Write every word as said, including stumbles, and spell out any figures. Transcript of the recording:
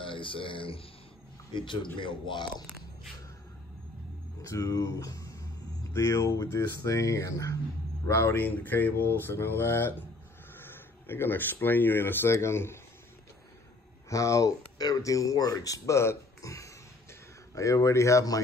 Guys, and it took me a while to deal with this thing and routing the cables and all that. I'm gonna explain you in a second how everything works, but I already have my